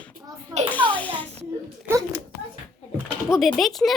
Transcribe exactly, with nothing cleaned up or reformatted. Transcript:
Bu bebek ne?